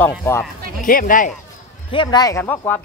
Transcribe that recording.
ต้องกรอบ เคลมได้ เคลมได้ คันบ่กรอบ